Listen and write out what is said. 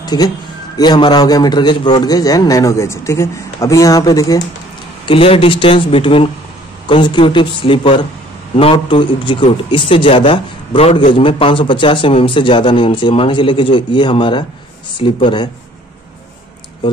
ठीक है, ये हमारा हो गया metre gauge, broad gauge and narrow gauge. ठीक है, अभी यहाँ पे देखिए clear distance between consecutive sleeper not to execute, इससे ज़्यादा ब्रॉड गेज में 550 mm से ज़्यादा नहीं होना चाहिए। मान के चलिए कि जो ये हमारा स्लीपर है और